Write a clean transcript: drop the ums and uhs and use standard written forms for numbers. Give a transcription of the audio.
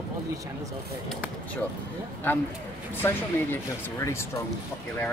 All these channels out there. Sure. Social media gives really strong popularity.